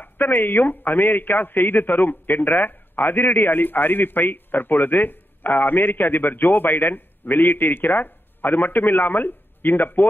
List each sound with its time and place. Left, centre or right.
0.0 s a man's voice: left